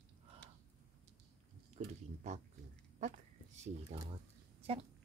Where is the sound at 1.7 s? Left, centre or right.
Right.